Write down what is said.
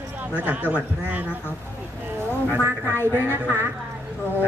มาจากจังหวัดแพร่นะครับ โอ้มาไกลด้วยนะคะ โอ้